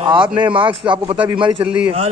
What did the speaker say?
आपने मास्क, आपको पता है बीमारी चल रही है।